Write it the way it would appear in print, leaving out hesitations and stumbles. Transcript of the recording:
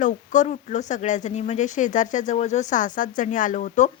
लवकर उठलो सगळ्याजणी, म्हणजे शेजारच्या जवळजवळ 6-7 जणी आलो होतो.